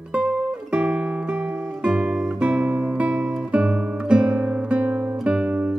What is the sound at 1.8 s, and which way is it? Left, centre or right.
Guitar, right.